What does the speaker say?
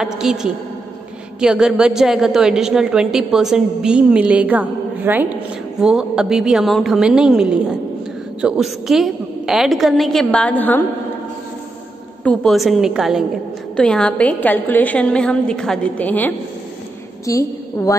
की थी कि अगर बच जाएगा तो एडिशनल 20% भी मिलेगा, राइट। वो अभी भी अमाउंट हमें नहीं मिली है, तो उसके ऐड करने के बाद हम 2% निकालेंगे। तो यहाँ पे कैलकुलेशन में हम दिखा देते हैं कि।